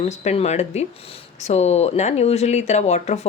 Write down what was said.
Spend ಮಾಡಿದ್ವಿ. So ನಾನು usually ಈ ಥರ ವಾಟರ್.